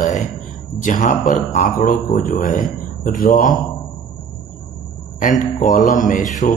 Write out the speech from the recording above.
है जहां पर आंकड़ों को जो है raw and column में शो।